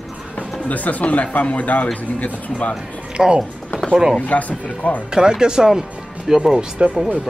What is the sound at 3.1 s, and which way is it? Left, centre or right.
Speech, right.